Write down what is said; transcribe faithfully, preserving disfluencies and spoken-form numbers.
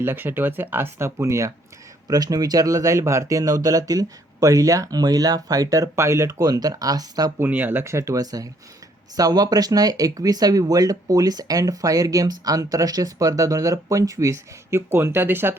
लक्षात ठेवायचे, आस्था पुनिया. प्रश्न विचारला जाईल, भारतीय नौदलातील पहिल्या महिला फायटर पायलट कोण? तर आस्था पुनिया, लक्षात ठेवायचं आहे. सहावा प्रश्न आहे, एकविसावी World Police and Fire Games आंतरराष्ट्रीय स्पर्धा दोन हजार पंचवीस ही कोणत्या देशात?